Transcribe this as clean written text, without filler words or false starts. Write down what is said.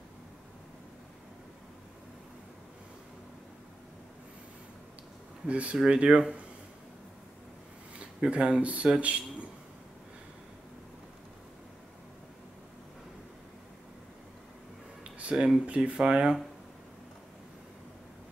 This radio, you can search the amplifier.